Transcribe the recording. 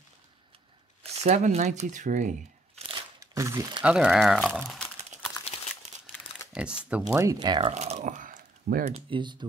793 is the other arrow. It's the white arrow. Where is the